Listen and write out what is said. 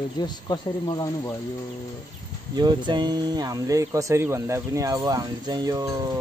जस कसरी मगाउनु भयो? यो चाहिँ हामीले कसरी भन्दा पनि अब हामीले चाहिँ यो।